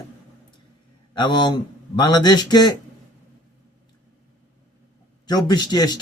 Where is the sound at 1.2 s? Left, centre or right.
Centre.